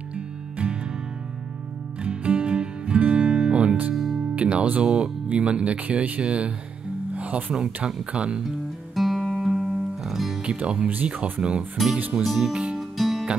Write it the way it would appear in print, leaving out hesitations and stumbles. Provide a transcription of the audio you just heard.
Und genauso wie man in der Kirche Hoffnung tanken kann, gibt auch Musik Hoffnung. Für mich ist Musik ganz